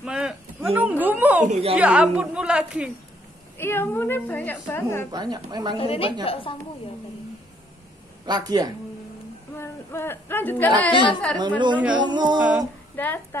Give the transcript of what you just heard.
Menunggumu. Ya ampun, mu lagi. Iya, mune banyak banget. Banyak, memang banyak. Ini gak usah mu ya tadi. Lagi ya? Lagi Lanjutkan aja, Mas Arif. Menunggumu. Datang.